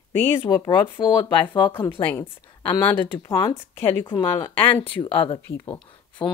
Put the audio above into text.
These were brought forward by four complainants, Amanda DuPont, Kelly Khumalo, and two other people. For